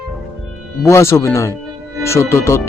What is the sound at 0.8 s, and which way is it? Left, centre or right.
A man's voice, left.